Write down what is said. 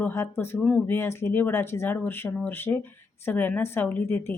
हात पसरून उभे असलेले वडाचे झाड वर्षानुवर्षे सगळ्यांना सावली देते.